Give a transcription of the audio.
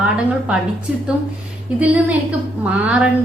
പാഠങ്ങൾ പഠിച്ചിട്ടും ഇതിൽ നിന്ന് എനിക്ക് മാറേണ്ട.